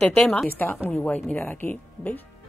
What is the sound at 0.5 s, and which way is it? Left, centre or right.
Speech, left.